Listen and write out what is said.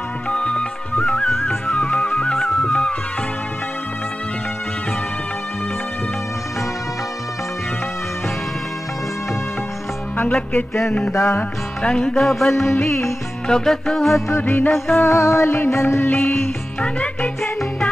ಅಂಗ್ಲಕ್ಕೆ ಚಂದ ರಂಗವಲ್ಲಿ ಸೊಗಸು ಹಸುರಿನ ಸಾಲಿನಲ್ಲಿ. ಅಂಗ್ಲಕ್ಕೆ ಚಂದ.